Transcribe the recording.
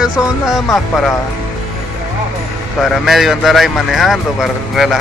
Son nada más para medio andar ahí manejando, para relajar.